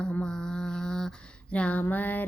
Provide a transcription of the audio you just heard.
Rama.